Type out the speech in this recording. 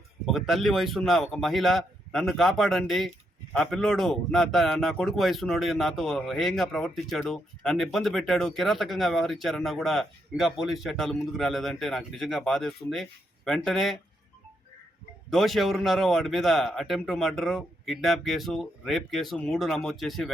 ఒక తల్లి వయసున్న ఒక మహిళ నన్ను కాపాడండి, ఆ పిల్లోడు నా కొడుకు వయసున్నాడు, నాతో హేయంగా ప్రవర్తించాడు, నన్ను ఇబ్బంది పెట్టాడు, కిరాతకంగా వ్యవహరించారన్నా కూడా ఇంకా పోలీస్ చట్టాలు ముందుకు రాలేదంటే నాకు నిజంగా బాధేస్తుంది. వెంటనే దోషి ఎవరున్నారో వాడి మీద attempt murder, kidnap case, rape case 3 నమోదు చేసి.